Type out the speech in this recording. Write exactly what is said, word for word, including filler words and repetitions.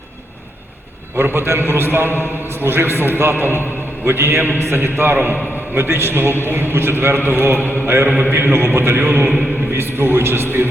Горбатенко Руслан служив солдатом, водієм, санітаром медичного пункту четвертого аеромобільного батальйону військової частини.